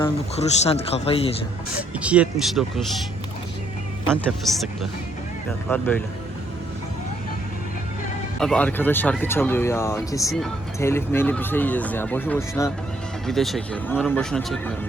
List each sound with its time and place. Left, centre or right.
0.0 s speech: centre
2.0 s speech: centre
4.1 s speech: centre
8.4 s speech: centre